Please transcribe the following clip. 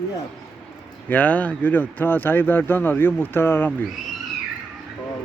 Ya görüyorum. Tayyip Erdoğan arıyor, muhtar aramıyor.